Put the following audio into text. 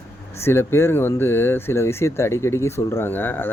சில பேருங்க வந்து சில விஷயத்தை அடிக்கடிக்கு சொல்கிறாங்க. அதை.